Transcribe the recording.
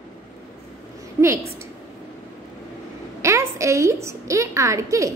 Next, SHARK।